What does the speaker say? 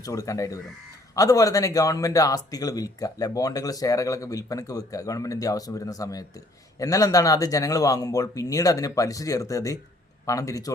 കൊടുക്കേണ്ടതായിട്ട് വരും. അതുപോലെ തന്നെ ഗവൺമെൻറ് ആസ്തികൾ വിൽക്കുക, അല്ലെ, ബോണ്ടുകൾ ഷെയറുകളൊക്കെ വിൽപ്പനക്ക് വിൽക്കുക ഗവൺമെൻറ് എന്ത് ആവശ്യം വരുന്ന സമയത്ത്. എന്നാൽ എന്താണ്, അത് ജനങ്ങൾ വാങ്ങുമ്പോൾ പിന്നീട് അതിന് പലിശ ചേർത്ത് അത് പണം തിരിച്ചു.